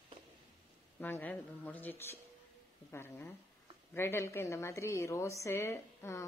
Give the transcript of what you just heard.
வாங்க, இது முடிஞ்சிடுச்சு. பாருங்கள், ப்ரைடலுக்கு இந்த மாதிரி ரோஸு.